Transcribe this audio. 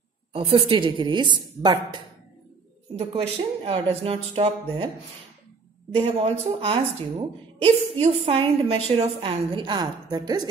50 degrees, but the question does not stop there. They have also asked you if you find measure of angle R, that is,